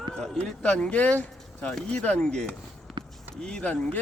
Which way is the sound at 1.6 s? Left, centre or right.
Centre.